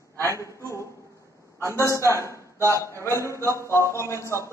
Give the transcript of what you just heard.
And to understand the evaluate the performance of.